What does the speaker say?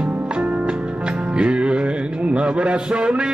Y en un abrazo.